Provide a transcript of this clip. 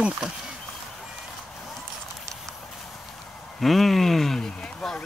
М.